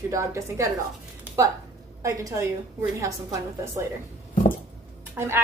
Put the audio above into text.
Your dog doesn't get it all. But I can tell you, we're gonna have some fun with this later. I'm